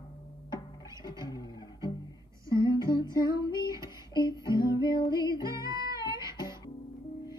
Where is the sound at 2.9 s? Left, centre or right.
Centre.